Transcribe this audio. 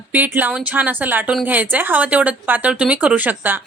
पीठ लावून छान असं लाटून घ्यायचं आहे. हवं तेवढं पातळ तुम्ही करू शकता.